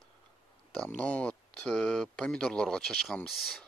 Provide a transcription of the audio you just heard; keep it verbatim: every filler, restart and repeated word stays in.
Да, мына вот э, помидорлорго чачканбыз.